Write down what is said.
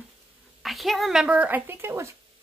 I can't remember. I think it was